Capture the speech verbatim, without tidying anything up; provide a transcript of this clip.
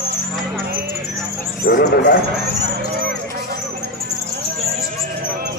Turun bebas.